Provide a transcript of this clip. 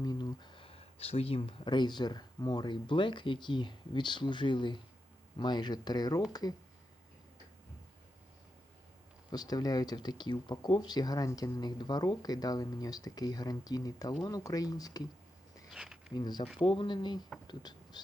Заміну своїм Razer Moray Black, які відслужили майже 3 роки. Поставляються в такій упаковці, гарантія на них 2 роки. Дали мені ось такий гарантійний талон український. Він заповнений. Тут.